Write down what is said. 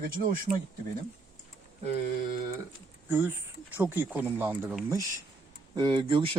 Derecede hoşuma gitti benim. Göğüs çok iyi konumlandırılmış. Görüş